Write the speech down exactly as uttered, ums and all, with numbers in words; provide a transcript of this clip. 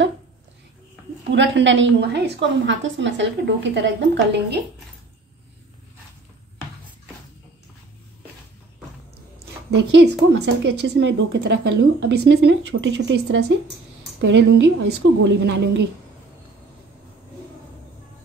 पूरा ठंडा नहीं हुआ है, इसको हम हाथों से मसल के डो की तरह एकदम कर लेंगे। देखिए इसको मसल के अच्छे से मैं डो की तरह कर लूँ। अब इसमें से मैं छोटे छोटे इस तरह से पेड़े लूँगी और इसको गोली बना लूँगी।